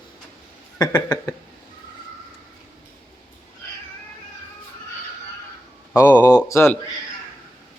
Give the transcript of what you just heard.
हो हो, चल.